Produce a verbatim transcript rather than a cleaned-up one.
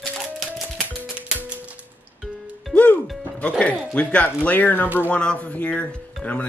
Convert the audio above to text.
Woo! Okay, we've got layer number one off of here, and I'm gonna